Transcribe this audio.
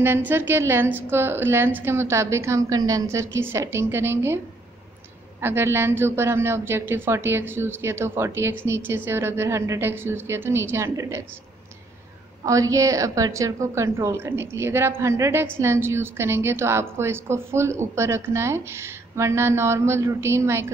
Condenser के lens के मुताबिक हम कंडेंसर की सेटिंग करेंगे। अगर लेंस ऊपर हमने objective 40x use किया तो 40x नीचे से, और अगर 100x use किया तो नीचे 100x। और ये अपर्चर को कंट्रोल करने के लिए अगर आप 100x lens use करेंगे तो आपको इसको फुल ऊपर रखना है, वरना normal routine micro.